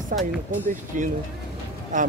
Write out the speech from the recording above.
Saindo com destino a